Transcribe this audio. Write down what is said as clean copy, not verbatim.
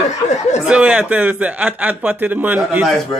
So we are telling you, say, hot, hot patty the man eat. Nice bread.